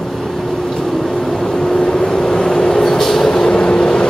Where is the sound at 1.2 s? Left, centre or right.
Centre.